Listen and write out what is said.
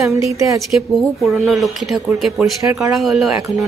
ফ্যামিলিতে আজকে বহু পুরনো লক্ষ্মী ঠাকুরকে পরিষ্কার করা হলো। এখনও।